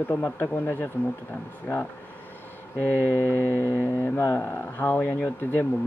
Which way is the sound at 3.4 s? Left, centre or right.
Left.